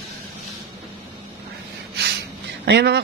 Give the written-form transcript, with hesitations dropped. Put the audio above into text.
Ayan mga